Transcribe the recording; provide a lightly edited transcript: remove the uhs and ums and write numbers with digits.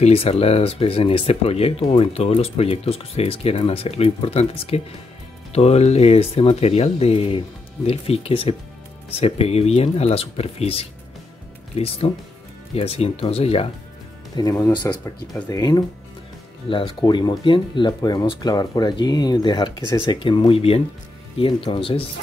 Utilizarlas pues en este proyecto o en todos los proyectos que ustedes quieran hacer. Lo importante es que todo este material del fique se pegue bien a la superficie. ¿Listo? Y así entonces ya tenemos nuestras paquitas de heno. Las cubrimos bien, la podemos clavar por allí, dejar que se sequen muy bien y entonces.